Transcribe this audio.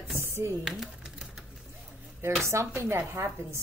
Let's see. There's something that happens.